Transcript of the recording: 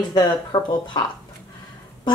The purple pop.